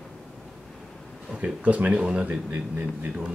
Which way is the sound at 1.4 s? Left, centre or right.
Right.